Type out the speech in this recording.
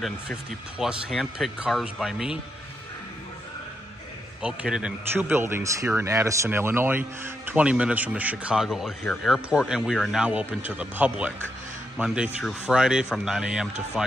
50 plus hand-picked cars by me. Located in two buildings here in Addison, Illinois, 20 minutes from the Chicago O'Hare Airport, and we are now open to the public Monday through Friday from 9 a.m. to 5.